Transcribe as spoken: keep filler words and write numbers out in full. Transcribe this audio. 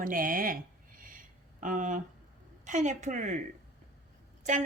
전에 어, 파인애플.